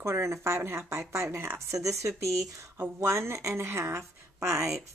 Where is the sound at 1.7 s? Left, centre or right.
Right.